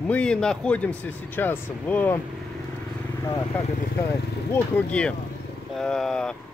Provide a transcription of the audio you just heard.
Мы находимся сейчас в, как это сказать, в округе.